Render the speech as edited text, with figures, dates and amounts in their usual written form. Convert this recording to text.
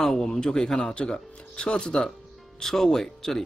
那我们就可以看到这个车子的车尾这里。